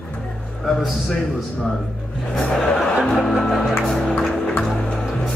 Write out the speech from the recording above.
That was seamless, Marty.